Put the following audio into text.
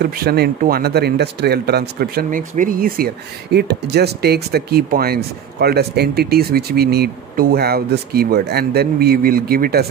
Into another industrial transcription makes very easier. It just takes the key points called as entities which we need to have this keyword, and then we will give it as